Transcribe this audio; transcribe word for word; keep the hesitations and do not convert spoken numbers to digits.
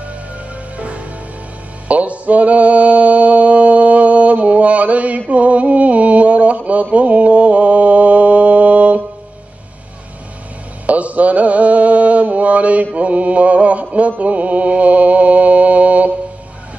Assalamualaikum warahmatullahi. Assalamualaikum warahmatullahi.